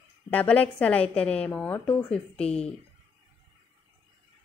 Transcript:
Double XL అయితేనేమో 250.